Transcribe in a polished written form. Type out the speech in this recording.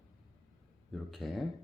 이렇게.